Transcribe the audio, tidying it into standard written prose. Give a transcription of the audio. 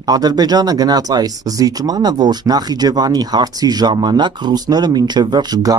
Ադրբեջանը գնաց այս զիջմանը, որ Նախիջևանի հարցի ժամանակ ռուսները մինչև վերջ գան։